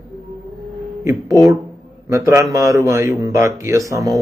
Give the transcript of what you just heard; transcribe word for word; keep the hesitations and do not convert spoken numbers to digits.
ഇപ്പോൾ മെത്രാന്മാരുമായി ഉണ്ടാക്കിയ സമ.